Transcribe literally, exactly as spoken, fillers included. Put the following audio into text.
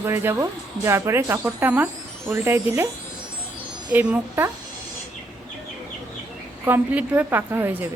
করে যাব। যাওয়ার পরে কাপড়টা আমার উল্টাই দিলে এই মুখটা কমপ্লিটভাবে পাকা হয়ে যাবে।